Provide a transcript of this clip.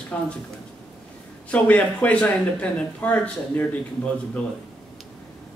Consequence. So we have quasi-independent parts and near decomposability.